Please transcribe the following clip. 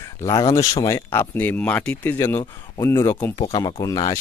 লাগানোর সময় আপনি মাটিতে যেন অন্যরকম পোকামাকড় না।